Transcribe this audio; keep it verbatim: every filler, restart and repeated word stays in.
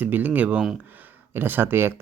Building এবং এটার সাথে এক।